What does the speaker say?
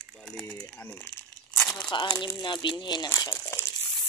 Bali, anim. Nakaka-anim na binhi na siya, guys.